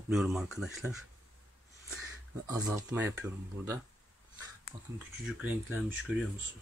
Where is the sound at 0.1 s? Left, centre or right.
Centre.